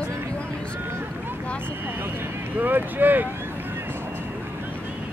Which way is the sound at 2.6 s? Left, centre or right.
Right.